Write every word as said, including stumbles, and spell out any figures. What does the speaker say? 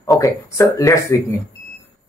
Okay, so let's with me.